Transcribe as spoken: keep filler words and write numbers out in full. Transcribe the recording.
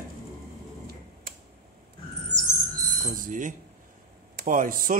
Così. Poi.